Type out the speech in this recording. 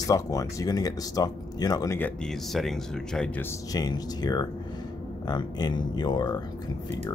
Stock one. So you're going to get the stock, you're not going to get these settings which I just changed here in your configuration.